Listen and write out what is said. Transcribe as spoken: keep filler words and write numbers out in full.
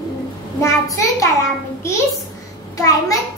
Natural calamities, climate.